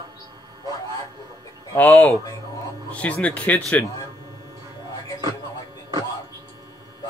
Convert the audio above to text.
Oh, she's in the kitchen. I guess he doesn't like being watched.